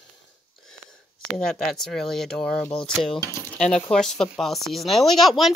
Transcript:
See that? That's really adorable too. And of course, football season. I only got one.